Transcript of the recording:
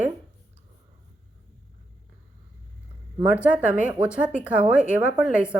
મરચાં તમે ઓછા તીખા હોય એવા પણ લઈ શકો.